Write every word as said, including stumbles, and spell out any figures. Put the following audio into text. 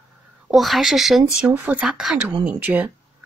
我还是神情复杂看着吴敏君。